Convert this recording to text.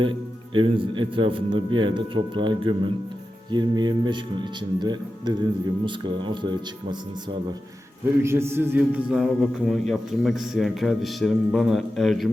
Evinizin etrafında bir yerde toprağa gömün. 20-25 gün içinde dediğiniz gibi muskaların ortaya çıkmasını sağlar. Ve ücretsiz yıldızname bakımı yaptırmak isteyen kardeşlerim bana Ercüment